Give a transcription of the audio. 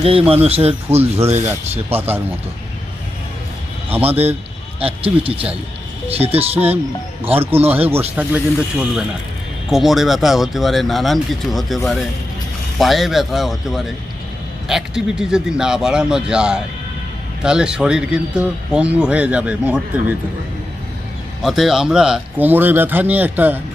এই মানুষের ফুল ঝরে যাচ্ছে পাতার মতো। আমাদের অ্যাক্টিভিটি চাই। শীতের সময় ঘর কোনো হয়ে বসে থাকলে কিন্তু চলবে না। কোমরে ব্যথা হতে পারে, নানান কিছু হতে পারে, পায়ে ব্যথা হতে পারে। অ্যাক্টিভিটি যদি না বাড়ানো যায় তাহলে শরীর কিন্তু পঙ্গু হয়ে যাবে মুহূর্তের ভিতরে। অতএব আমরা কোমরে ব্যথা নিয়ে একটা